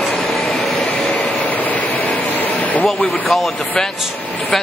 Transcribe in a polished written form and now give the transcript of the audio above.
What we would call a defense.